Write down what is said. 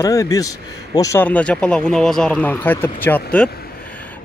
Биз Ош шаарында Жапалак унаа базарынан кайтып жатып.